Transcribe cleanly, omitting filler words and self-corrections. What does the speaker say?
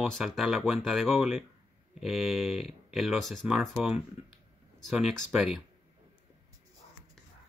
Saltar la cuenta de Google en los smartphones Sony Xperia.